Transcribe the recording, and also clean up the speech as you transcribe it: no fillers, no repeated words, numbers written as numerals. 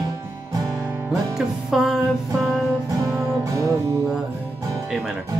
Like a fire, fire, fire, the light. A minor.